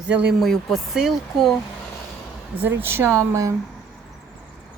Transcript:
Взяли мою посилку з речами.